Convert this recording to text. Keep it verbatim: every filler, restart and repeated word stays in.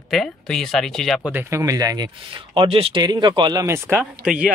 हैं। तो ये सारी चीज़ें आपको देखने को मिल जाएंगी। और जो स्टीयरिंग का कॉलम है इसका, तो ये।